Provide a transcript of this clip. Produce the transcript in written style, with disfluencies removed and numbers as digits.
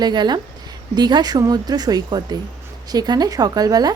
গেলাম দীঘার সমুদ্র সৈকতে। সেখানে সকালবেলা।